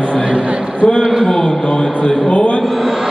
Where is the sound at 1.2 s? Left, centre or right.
Centre.